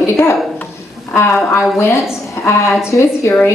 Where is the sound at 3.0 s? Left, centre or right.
Left.